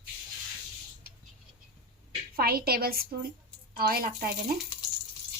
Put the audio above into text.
5 table spoon oil ಹಾಕ್ತಾಯಿದ್ದೀನಿ.